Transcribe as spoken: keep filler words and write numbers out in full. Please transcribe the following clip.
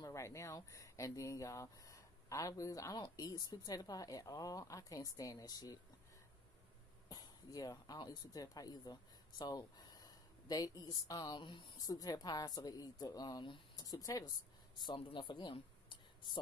Right now. And then y'all, I really I don't eat sweet potato pie at all. I can't stand that shit. Yeah, I don't eat sweet potato pie either. So they eat um sweet potato pie, so they eat the um sweet potatoes. So I'm doing that for them. So.